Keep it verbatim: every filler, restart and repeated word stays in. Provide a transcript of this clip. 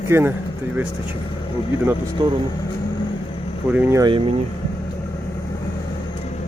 Кине, та й вистачить. Об'їде на ту сторону, порівняє мені.